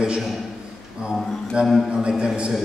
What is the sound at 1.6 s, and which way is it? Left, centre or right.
Speech, right.